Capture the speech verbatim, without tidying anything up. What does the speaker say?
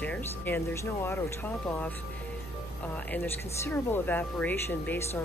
And there's no auto top off, uh, and there's considerable evaporation based on